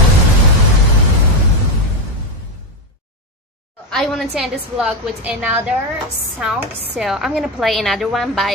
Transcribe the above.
I wanted to end this vlog with another song, so I'm gonna play another one by